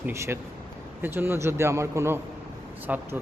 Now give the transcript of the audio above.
নিষেধ। এজন্য যদি আমার কোনো ছাত্র।